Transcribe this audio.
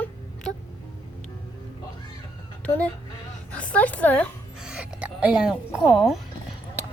돈을 다 써있어요. 일단 올려놓고.